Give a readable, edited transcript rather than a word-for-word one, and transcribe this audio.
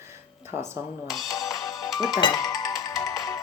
ทอดสองหน่วย อุ้ยตาย